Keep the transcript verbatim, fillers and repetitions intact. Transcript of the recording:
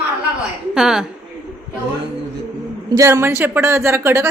हा, German shaped जरा कडक.